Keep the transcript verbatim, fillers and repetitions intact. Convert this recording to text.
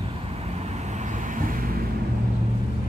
(no speech)